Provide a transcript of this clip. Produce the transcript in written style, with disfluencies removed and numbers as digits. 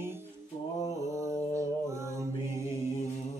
For me.